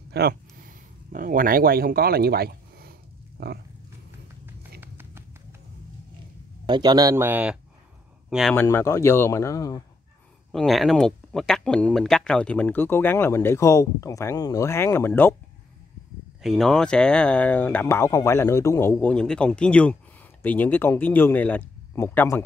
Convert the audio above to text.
Thấy không? Đó, qua nãy quay không có là như vậy. Đó. Cho nên mà nhà mình mà có dừa mà nó ngã, nó mục, nó cắt, mình cắt rồi thì mình cứ cố gắng là mình để khô trong khoảng nửa tháng là mình đốt, thì nó sẽ đảm bảo không phải là nơi trú ngụ của những cái con kiến vương. Vì những cái con kiến vương này là 100%